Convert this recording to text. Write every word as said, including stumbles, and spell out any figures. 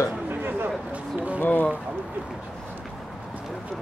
Но.